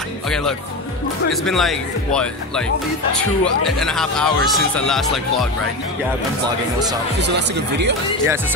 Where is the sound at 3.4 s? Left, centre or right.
Centre.